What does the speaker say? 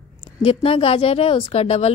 जितना गाजर है उसका डबल।